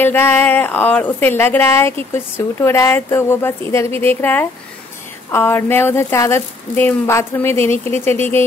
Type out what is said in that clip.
रहा है और उसे लग रहा है कि कुछ शूट हो रहा है, तो वो बस इधर भी देख रहा है। और मैं उधर चादर बाथरूम में देने के लिए चली गई।